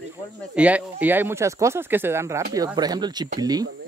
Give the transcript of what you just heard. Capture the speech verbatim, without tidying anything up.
Y hay, y hay muchas cosas que se dan rápido, por ejemplo el chipilín.